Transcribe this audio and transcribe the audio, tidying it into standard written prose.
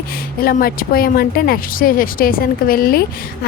ఇలా మర్చిపోయామంటే నెక్స్ట్ స్టేషన్కి వెళ్ళి.